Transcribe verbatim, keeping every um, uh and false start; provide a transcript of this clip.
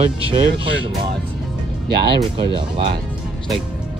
Church. You recorded a lot. Yeah, I recorded a lot. It's like.